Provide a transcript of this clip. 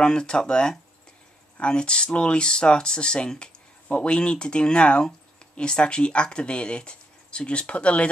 On the top there, and it slowly starts to sink. What we need to do now is to actually activate it. So just put the lid